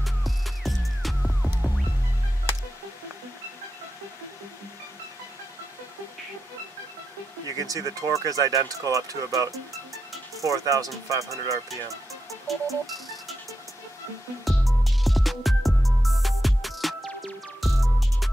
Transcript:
You can see the torque is identical up to about 4,500 RPM.